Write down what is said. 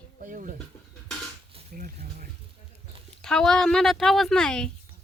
एवढं. ठावा मला ठावच नाही.